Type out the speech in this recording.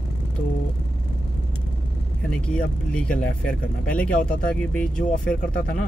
तो यानी कि अब लीगल है अफेयर करना। पहले क्या होता था कि भाई जो अफेयर करता था ना।